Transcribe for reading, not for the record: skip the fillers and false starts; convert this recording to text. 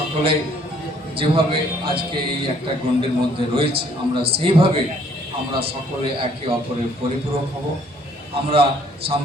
সকলে যেভাবে আজকে এই একটা গণ্ডির মধ্যে রয়েছে, আমরা সেইভাবে আমরা সকলে একে অপরের পরিপূরক হব। আমরা।